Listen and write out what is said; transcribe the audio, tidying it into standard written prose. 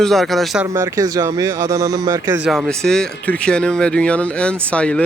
Arkadaşlar Merkez Camii, Adana'nın Merkez Camisi, Türkiye'nin ve dünyanın en sayılı.